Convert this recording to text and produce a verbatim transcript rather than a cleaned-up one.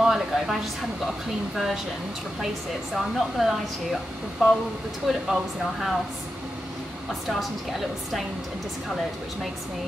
While ago, but I just haven't got a clean version to replace it. So I'm not gonna lie to you, the bowl, the toilet bowls in our house are starting to get a little stained and discoloured, which makes me